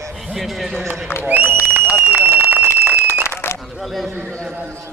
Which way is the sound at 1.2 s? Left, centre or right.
Right.